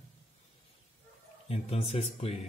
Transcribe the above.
Entonces, pues.